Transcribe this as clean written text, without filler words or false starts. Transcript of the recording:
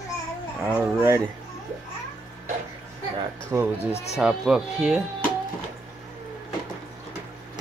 Alrighty. I close this top up here.